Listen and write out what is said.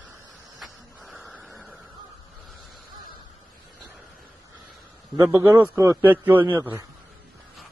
До Богородского 5 километров.